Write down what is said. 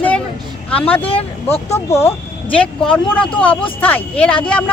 আমাদের বক্তব্য যে কর্মরত অবস্থায় এর আগে আমরা।